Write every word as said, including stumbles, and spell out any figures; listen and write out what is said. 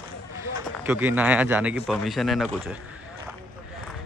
क्योंकि ना यहाँ जाने की परमिशन है ना कुछ है।